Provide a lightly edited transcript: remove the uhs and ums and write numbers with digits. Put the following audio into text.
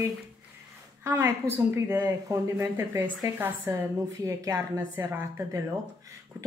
Am mai pus un pic de condimente peste ca să nu fie chiar nățerată deloc. Cu